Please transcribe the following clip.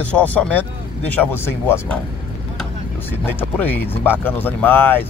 Seu orçamento e deixar você em boas mãos. O Sidney tá por aí, desembarcando os animais.